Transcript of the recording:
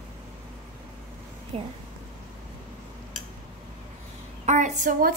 Here. Alright, so what's